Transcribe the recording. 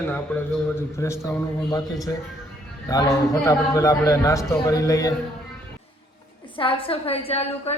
આપણે જો હજી ફ્રેશ થવાનું પણ બાકી છે. ચાલો, ફટાફટ પહેલાં આપણે નાસ્તો કરી લઈએ. સાફ સફાઈ ચાલુ કરી.